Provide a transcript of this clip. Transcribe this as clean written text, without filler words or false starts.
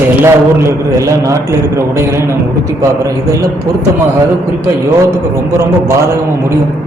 எல்லா ஊரில் இருக்கிற எல்லா நாட்டில் இருக்கிற உடைகளையும் நம்ம உடுத்தி பார்க்குறோம். இதெல்லாம் பொருத்தமாகாது. குறிப்பாக யோகத்துக்கு ரொம்ப ரொம்ப பாதகமாக முடியும்.